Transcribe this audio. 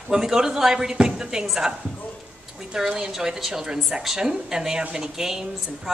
When we go to the library to pick the things up, we thoroughly enjoy the children's section, and they have many games and